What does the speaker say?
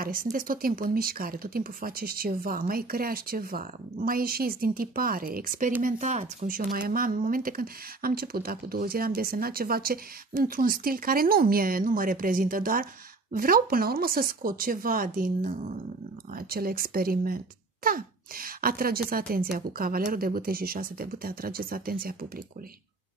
Sunteți tot timpul în mișcare, tot timpul faceți ceva, mai creați ceva, mai ieșiți din tipare, experimentați, cum și eu mai am momente când am început, acum 2 zile am desenat ceva ce, într-un stil care nu mă reprezintă, dar vreau până la urmă să scot ceva din acel experiment. Da, atrageți atenția cu cavalerul de bâte și 6 de bâte, atrageți atenția publicului.